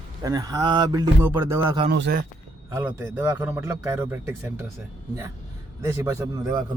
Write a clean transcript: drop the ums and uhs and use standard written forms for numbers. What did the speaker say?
અને હા, બિલ્ડિંગમાં ઉપર દવાખાનું છે. હાલો, તે દવાખાનું મતલબ કાયરોપ્રેક્ટિક સેન્ટર છે. ત્યાં દેશી ભાષામાં દવાખાનું.